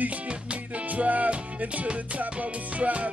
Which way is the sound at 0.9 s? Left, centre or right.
Right.